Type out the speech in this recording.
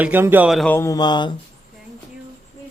Welcome to our home, Uma. Thank you.